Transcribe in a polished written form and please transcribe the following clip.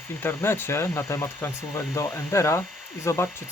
W internecie na temat krańcówek do Endera i zobaczcie,